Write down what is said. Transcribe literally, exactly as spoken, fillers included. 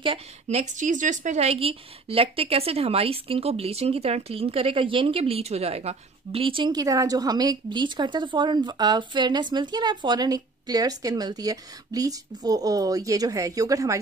है। नेक्स्ट चीज़ जो इसमें जाएगी, लैक्टिक एसिड हमारी स्किन को ब्लीचिंग की तरह क्लीन करेगा। ये नहीं कि ब्लीच हो जाएगा, ब्लीचिंग की तरह जो हमें ब्लीच करते हैं तो फौरन फेयरनेस मिलती है ना, फौरन एक क्लियर स्किन मिलती है। ब्लीच वो ये जो है योगर्ट हमारी।